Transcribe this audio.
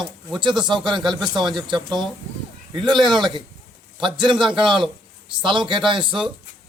ఉచిత సౌకర్యం కల్పిస్తామని చెప్పి చెప్పడం, ఇల్లు లేని వాళ్ళకి 18 అంకణాలు స్థలం కేటాయిస్తూ.